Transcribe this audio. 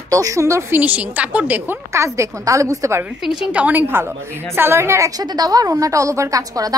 তো সুন্দর ফিনিশিং, কাপড় দেখুন, কাজ দেখুন, তাহলে বুঝতে পারবেন ফিনিশিংটা অনেক ভালো। সালোয়ার একসাথে দেওয়া আর ওড়নাটা অল ওভার কাজ করা।